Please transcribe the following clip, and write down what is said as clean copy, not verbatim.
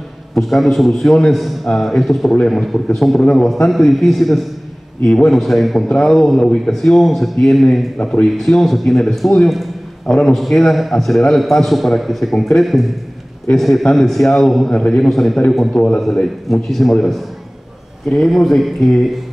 Buscando soluciones a estos problemas, porque son problemas bastante difíciles y bueno, se ha encontrado la ubicación, se tiene la proyección, se tiene el estudio. Ahora nos queda acelerar el paso para que se concrete ese tan deseado relleno sanitario con todas las de ley. Muchísimas gracias. Creemos de que